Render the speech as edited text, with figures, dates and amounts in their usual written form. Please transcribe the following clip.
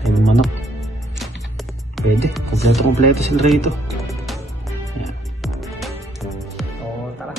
Ayun, manok. Pwede. Kompleto-kompleto sila rito. Ayan. So, tara.